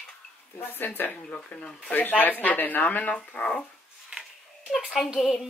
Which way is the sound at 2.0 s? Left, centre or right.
Left.